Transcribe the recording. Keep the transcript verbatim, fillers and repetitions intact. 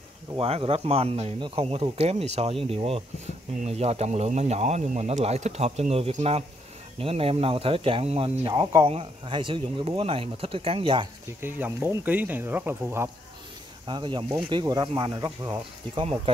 Cái quả Craftsman này nó không có thua kém gì so với Deere, nhưng mà do trọng lượng nó nhỏ nhưng mà nó lại thích hợp cho người Việt Nam. Những anh em nào thể trạng mà nhỏ con á, hay sử dụng cái búa này mà thích cái cán dài thì cái dòng bốn ký này rất là phù hợp. Đó, cái dòng bốn ký của Craftsman này rất phù hợp. Chỉ có một cây.